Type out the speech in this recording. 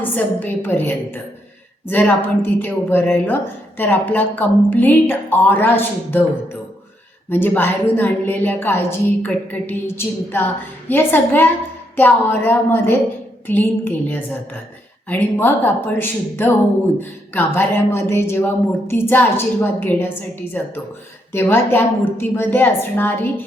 संपेपर्यंत जर आपण तिथे उभं राहिलो तर आपला कंप्लीट ऑरा शुद्ध होतो. म्हणजे बाहेरून आणलेल्या काळजी, कटकटी, चिंता या सगळ्या त्या ऑरामध्ये क्लीन केल्या जातात. आणि मग आपण शुद्ध होऊन गाभाऱ्यामध्ये जेव्हा मूर्तीचा आशीर्वाद घेण्यासाठी जातो तेव्हा त्या मूर्तीमध्ये असणारी.